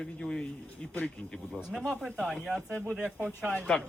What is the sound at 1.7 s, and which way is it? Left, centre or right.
Speech, centre.